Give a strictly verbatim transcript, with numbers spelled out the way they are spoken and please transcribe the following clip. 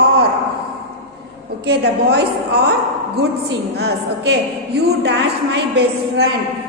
Are. Okay, the boys are good singers. Okay, you dash my best friend.